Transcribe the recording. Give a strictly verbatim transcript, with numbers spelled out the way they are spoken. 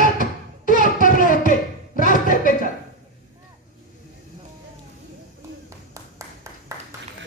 तू अब परलोक के रास्ते पे चल।